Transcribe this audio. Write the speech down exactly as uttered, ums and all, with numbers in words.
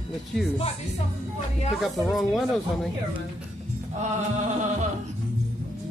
That's you. Might be somebody else. Pick up the wrong one or something. Uh.